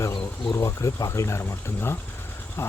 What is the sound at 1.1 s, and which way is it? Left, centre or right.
Speech, left.